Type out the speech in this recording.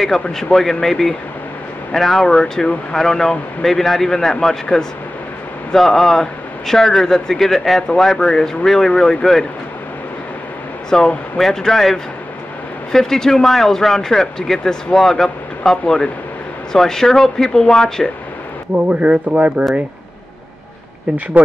Up in Cheboygan maybe an hour or two. I don't know, maybe not even that much, because the charter that they get at the library is really, really good. So we have to drive 52 miles round trip to get this vlog uploaded. So I sure hope people watch it. Well, we're here at the library in Cheboygan.